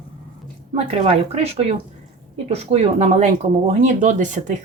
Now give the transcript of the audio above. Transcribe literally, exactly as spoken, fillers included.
Накриваю кришкою і тушкую на маленькому вогні до десяти.